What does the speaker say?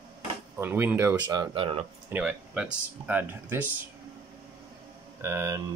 On Windows, I don't know. Anyway, let's add this. And